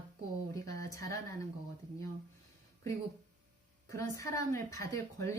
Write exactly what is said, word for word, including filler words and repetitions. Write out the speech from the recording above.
받고 우리가 자라나는 거거든요. 그리고 그런 사랑을 받을 권리.